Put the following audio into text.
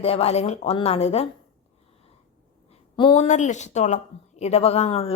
ദേവാലയങ്ങളിൽ ഒന്നാണിത്. 3.5 ലക്ഷത്തോളം ഇടവകങ്ങളുള്ള.